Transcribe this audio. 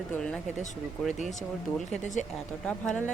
দোলনা খেতে শুরু করে দিয়েছে। ওর দোল খেতে যে এতটা ভালো লাগে।